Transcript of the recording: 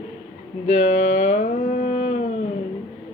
দেয়।